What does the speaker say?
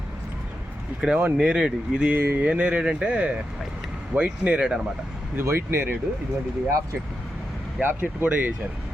ఇక్కడేమో నేరేడు. ఇది ఏ నేరేడు అంటే వైట్ నేరేడు అనమాట. ఇది వైట్ నేరేడు. ఇదిగోండి, ఇది యాప చెట్టు. యాప చెట్టు కూడా వేశారు.